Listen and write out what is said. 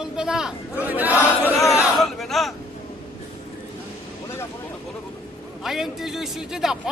চলবে না। চলবে না। আইএনটিইউসি জিন্দাবাদ।